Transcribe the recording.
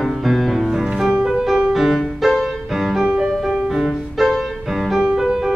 (no speech)